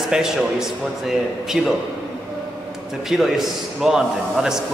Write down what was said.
Special is for the pillow. The pillow is round, not a square.